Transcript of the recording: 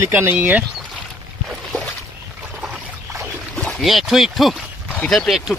का नहीं है। ये एक ठो, एक ठो, इधर पे एक ठो।